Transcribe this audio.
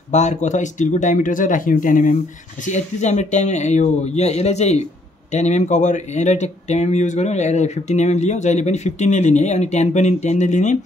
बारको अथवा स्टिलको डायमिटर चाहिँ राख्यौँ 10 mm। पछि यति चाहिँ हामीले 10 यो यसलाई चाहिँ 10 mm कभर, यसलाई 10 mm युज गऱ्यौँ, यसलाई 15 mm लियौँ। जहिले पनि 15 नै लिने है, अनि 10 पनि 10 नै लिने।